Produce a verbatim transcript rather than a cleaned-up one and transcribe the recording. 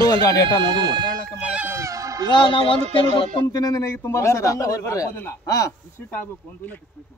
ಈಗ ನಾವು ಒಂದು ತಿಂಗಳು ತುಂಬ್ತೀನಿ, ನಿನಗೆ ತುಂಬಾ ಸರ್. ಹಾ. ರಿಸೀಟ್ ಆಗ್ಬೇಕು, ಒಂದು.